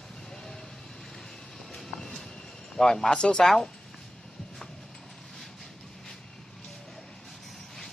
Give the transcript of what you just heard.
Rồi mã số 6.